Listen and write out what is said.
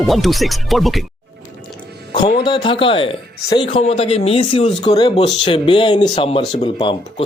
126 for booking. ক্ষমতায় থাকায় সেই ক্ষমতাকে মিস ইউজ করে বসছে বেআইনি সাবমার্সিবল পাম্প।